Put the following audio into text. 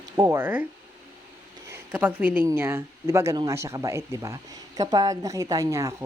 Or, kapag feeling niya, di ba ganun nga siya kabait, di ba? Kapag nakita niya ako,